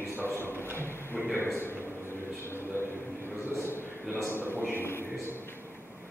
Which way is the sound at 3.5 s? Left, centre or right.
Left.